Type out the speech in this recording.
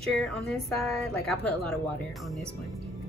On this side, like I put a lot of water on this one.